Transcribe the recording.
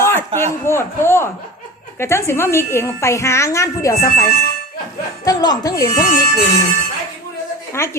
ดเก่งโพดโพ กระทั่งสิมามิกเองไปหางานผู้เดียวซะไป ทั้งร้องทั้งเล่นทั้งมิกเอง หากินผู้เดียวซะ หากิ